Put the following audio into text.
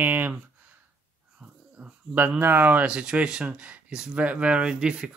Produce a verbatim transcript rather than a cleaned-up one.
But now the situation is ve- very difficult.